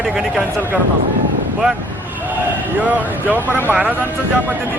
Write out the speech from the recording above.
ठिकाणी कॅन्सल करत असतो. पण जेव्हापर्यंत महाराजांचं ज्या पद्धतीने.